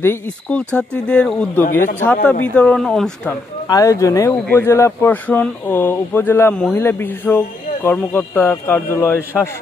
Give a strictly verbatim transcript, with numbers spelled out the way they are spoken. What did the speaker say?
School ছাত্রীদের উদ্যোগে ছাতা বিতরণ অনুষ্ঠান আয়োজনে উপজেলা প্রশাসন ও উপজেলা মহিলা বিশেষজ্ঞ কর্মকর্তা কার্যালয়।